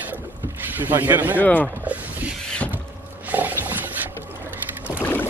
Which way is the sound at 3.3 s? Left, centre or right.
Right.